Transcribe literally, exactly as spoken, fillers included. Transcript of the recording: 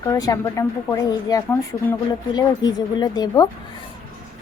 করে শ্যাম্পু ট্যাম্পু করে এই যে এখন শুকনোগুলো তুলে ভিজেগুলো দেবো।